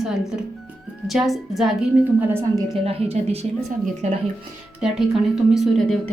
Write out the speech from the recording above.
असाल तर ज्या जागी मी तुम्हाला सांगितलेलं आहे, ज्या दिशेला सांगितलेलं आहे, त्या ठिकाणी तुम्ही सूर्यदेवते.